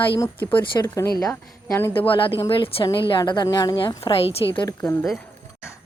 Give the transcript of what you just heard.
മുക്കി പൊരിച്ചെടുക്കണില്ല. ഞാൻ ഇതുപോലെ അധികം വെളിച്ചെണ്ണ ഇല്ലാണ്ട് തന്നെയാണ് ഞാൻ ഫ്രൈ ചെയ്തെടുക്കുന്നത്.